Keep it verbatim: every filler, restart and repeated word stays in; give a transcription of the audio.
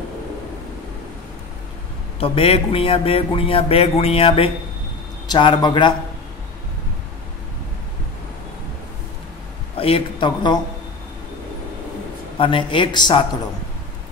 તો બે ગુણ્યા બે ગુણ્યા બે ગુણ્યા બે, ચાર બગડા, એક તગડો અને એક સાતડો.